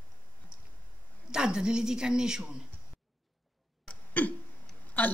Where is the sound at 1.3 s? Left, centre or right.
Centre.